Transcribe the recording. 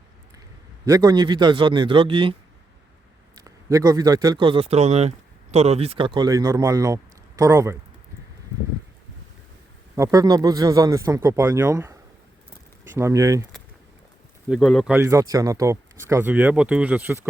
Jego nie widać z żadnej drogi. Jego widać tylko ze strony torowiska kolei normalno-torowej. Na pewno był związany z tą kopalnią. Przynajmniej jego lokalizacja na to wskazuje, bo tu już jest wszystko.